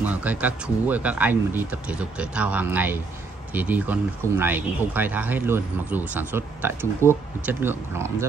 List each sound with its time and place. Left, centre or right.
0.0 s speech: centre